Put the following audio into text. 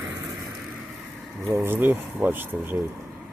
Завжди, бачите, вже.